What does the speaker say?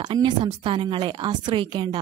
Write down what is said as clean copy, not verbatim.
അന്യസംസ്ഥാനങ്ങളെ ആശ്രയിക്കേണ്ട.